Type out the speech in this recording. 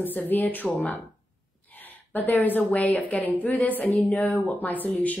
Severe trauma. But there is a way of getting through this, and you know what my solution